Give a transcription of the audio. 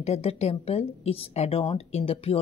Enter the temple, it's adorned in the pure